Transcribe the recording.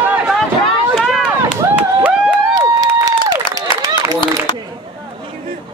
Quarterback.